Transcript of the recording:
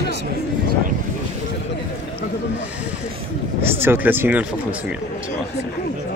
36,500. تبارك الله.